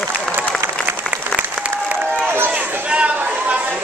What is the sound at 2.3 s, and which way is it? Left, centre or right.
Run, right.